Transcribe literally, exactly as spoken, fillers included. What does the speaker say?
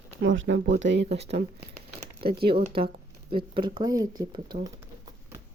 Можна буде якось там тоді отак відприклеїти потім.